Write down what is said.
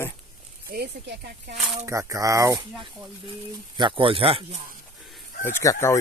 Esse aqui é cacau. Cacau. Já colhe dele. Já colhe já? Já. Pé de cacau aí.